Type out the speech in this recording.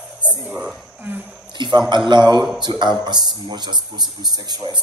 See, if I'm allowed to have as much as possible sexual